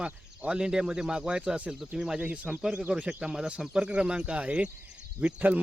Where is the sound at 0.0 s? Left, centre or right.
Right.